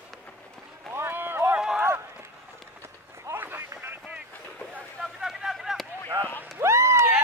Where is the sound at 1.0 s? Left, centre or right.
Right.